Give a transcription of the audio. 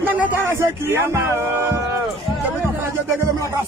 Nanga taga se kiyama o. Jabi ka falajɛ den kelen minɛ ka.